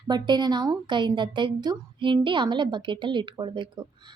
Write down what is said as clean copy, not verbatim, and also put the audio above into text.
ಬಟ್ಟೆನ ನಾವು ಕೈಯಿಂದ ತೆಗೆದು ಹಿಂಡಿ ಆಮೇಲೆ ಬಕೆಟಲ್ಲಿ ಇಟ್ಕೊಳ್ಬೇಕು.